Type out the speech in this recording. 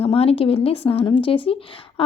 సంగమానికి వెళ్ళి స్నానం చేసి.